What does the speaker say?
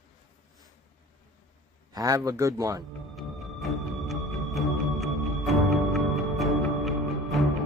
Have a good one.